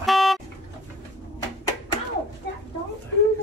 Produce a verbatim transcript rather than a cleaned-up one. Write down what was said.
Ow, that, don't do